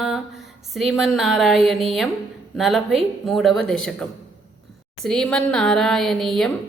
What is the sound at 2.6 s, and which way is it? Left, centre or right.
A woman's voice, centre.